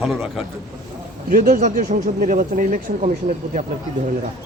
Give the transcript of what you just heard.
ভালো রাখার জন্য। ত্রয়োদশ জাতীয় সংসদ নির্বাচনে ইলেকশন কমিশনের প্রতি আপনার কি ধরনের আস্থা?